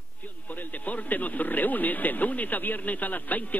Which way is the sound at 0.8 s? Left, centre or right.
Left.